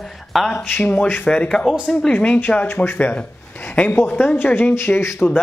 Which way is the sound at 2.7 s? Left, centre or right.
Left.